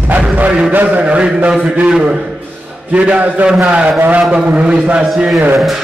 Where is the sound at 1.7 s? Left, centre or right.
Centre.